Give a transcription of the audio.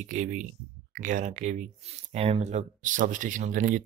KV، 11 KV، ایویں مطلب سب سٹیشن ہوندے نیں۔